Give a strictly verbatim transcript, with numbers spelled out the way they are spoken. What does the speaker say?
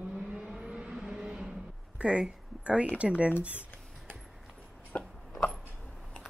Okay, go eat your din-dins.